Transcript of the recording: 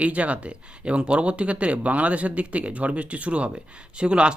এই জায়গাতে এবং পরবর্তী ক্ষেত্রে বাংলাদেশের দিক থেকে ঝড় বৃষ্টি শুরু হবে, সেগুলো।